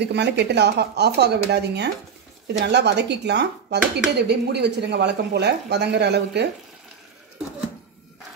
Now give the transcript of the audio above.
இதுக்கு மேலே Kettle of ஆக விடாதீங்க. இது நல்லா வதக்கிக்கலாம். வதக்கிட்டு இது இப்படியே மூடி வச்சிருங்க வழக்கம் போல் வதங்குற அளவுக்கு.